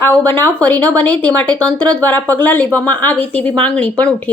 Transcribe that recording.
આવો બનાવ ફરી ન બને તે માટે તંત્ર દ્વારા પગલાં લેવામાં આવે તેવી માંગણી પણ ઉઠી.